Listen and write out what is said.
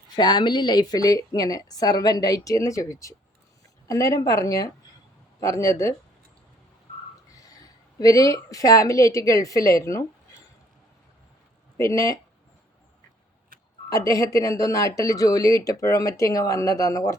Family ലൈഫിൽ ഇങ്ങനെ സർവന്റായിട്ട് എന്ന് ചോദിച്ചു. അന്നേരം പറഞ്ഞത് ഇവർ ഫാമിലിയായിട്ട് ഗൾഫിലായിരുന്നു. പിന്നെ അദ്ദേഹത്തിന് എന്തോ നാട്ടിൽ ജോലി കിട്ടിയപ്പോഴോ മറ്റോ ഇങ്ങ് വന്നതാണ്.